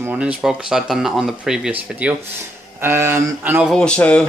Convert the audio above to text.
Morning as well, because I'd done that on the previous video. And I've also